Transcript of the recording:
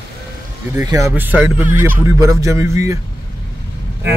ये देखें आप, इस साइड पे भी ये पूरी बर्फ़ जमी हुई है।